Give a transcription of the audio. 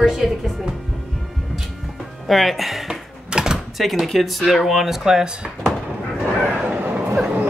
She had to kiss me. All right, taking the kids to their Awanas class.